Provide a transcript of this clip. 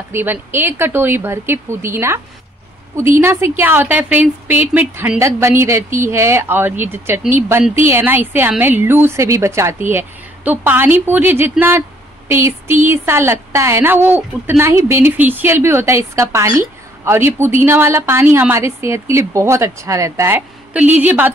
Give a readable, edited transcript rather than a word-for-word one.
तकरीबन एक कटोरी भर के पुदीना। पुदीना से क्या होता है फ्रेंड्स, पेट में ठंडक बनी रहती है और ये जो चटनी बनती है ना, इसे हमें लू से भी बचाती है। तो पानी पूरी जितना टेस्टी सा लगता है ना, वो उतना ही बेनिफिशियल भी होता है इसका पानी। और ये पुदीना वाला पानी हमारे सेहत के लिए बहुत अच्छा रहता है। तो लीजिए बात।